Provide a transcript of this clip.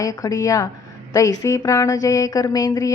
खडिया. तैसी प्राण जये कर्मेंद्रिया.